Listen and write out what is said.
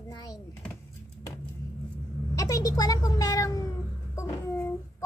9. Ito, hindi ko alam kung merong, kung